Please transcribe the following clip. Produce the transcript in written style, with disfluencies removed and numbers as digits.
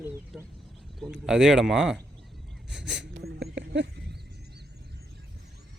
அதே இடமா?